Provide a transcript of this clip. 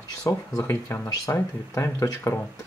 Часов. Заходите на наш сайт viptime.ru.